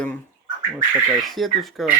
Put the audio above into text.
Ось така сіточка.